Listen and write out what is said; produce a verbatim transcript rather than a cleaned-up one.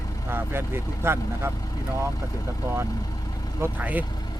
อ่าแฟนเพจทุกท่านนะครับ พี่น้องเกษตรกร รถไถ